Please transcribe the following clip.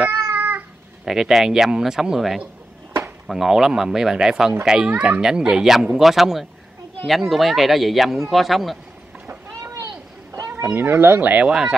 Tại cái trang dăm nó sống rồi bạn. Mà ngộ lắm, mà mấy bạn rải phân cây cành nhánh về dăm cũng có sống nữa. Nhánh của mấy cây đó về dăm cũng khó sống nữa. Làm như nó lớn lẹ quá sao.